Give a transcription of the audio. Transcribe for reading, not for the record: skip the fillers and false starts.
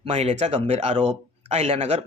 महिलेचा गंभीर आरोप. अहिल्यानगर.